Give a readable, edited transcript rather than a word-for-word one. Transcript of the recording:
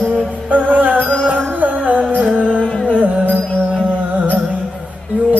อยู่